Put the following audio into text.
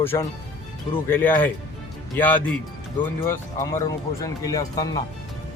उपोषण सुरू केले आहे. याआधी 2 दिवस आमरण उपोषण केले असताना.